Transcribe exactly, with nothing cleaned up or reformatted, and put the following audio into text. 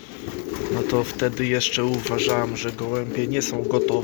No to wtedy jeszcze uważałem, że gołębie nie są gotowe.